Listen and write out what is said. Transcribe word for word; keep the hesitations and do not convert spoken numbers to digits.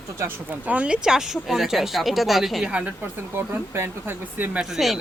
চারশো পঞ্চাশ। অনলি চারশো পঞ্চাশ। এটা দেখেন, hundred percent cotton, প্যান্টও থাকবে same material.